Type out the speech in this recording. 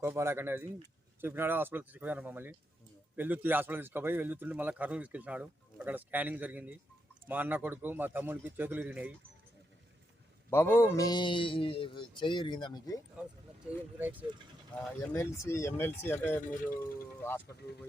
కోపాలేకండి అది చెప్పినాడు. హాస్పిటల్ తీసుకుపోయారు మమ్మల్ని. వెల్దుర్తి హాస్పిటల్ తీసుకుపోయి వెల్దుర్తి మళ్ళీ కర్నూలు తీసుకొచ్చినాడు. అక్కడ స్కానింగ్ జరిగింది. మా అన్న కొడుకు మా తమ్మునికి చేతులు ఇరిగినాయి. బాబు, మీ చెయ్యి ఇరిగిందా మీకు? Right side. MLC అంటే మీరు హాస్పిటల్ పోయి.